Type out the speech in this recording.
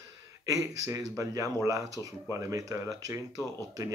E se sbagliamo lato sul quale mettere l'accento, otteniamo